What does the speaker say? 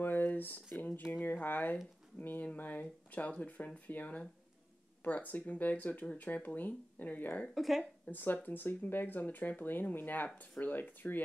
Was in junior high, me and my childhood friend Fiona brought sleeping bags out to her trampoline in her yard. Okay. And slept in sleeping bags on the trampoline, and we napped for like 3